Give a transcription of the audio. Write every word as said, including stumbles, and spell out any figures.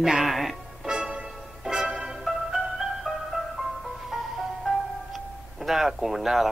Not. หน้ากูมันน่ารัก